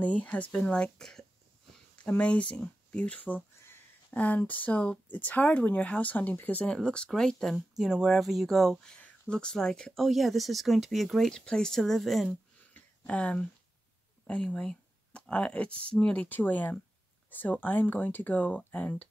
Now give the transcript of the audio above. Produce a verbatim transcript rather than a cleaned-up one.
Has been like amazing, beautiful. And so it's hard when you're house hunting because then it looks great then, you know, wherever you go, looks like, oh yeah, this is going to be a great place to live in. Um, anyway, uh, it's nearly two A M So I'm going to go and